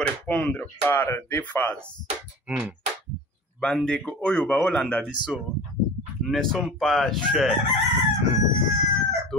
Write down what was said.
Répondre par deux phases. Bandeko oyo baolanda biso ne sont pas chers.